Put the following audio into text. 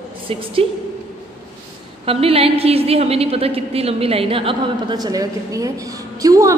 60। हमने लाइन खींच दी, हमें नहीं पता कितनी लंबी लाइन है, अब हमें पता चलेगा कितनी है। क्यों?